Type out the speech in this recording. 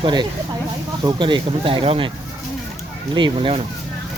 ก็ดิ สุกก็ดิก็มันแตกแล้วไง รีบหมดแล้วเนาะ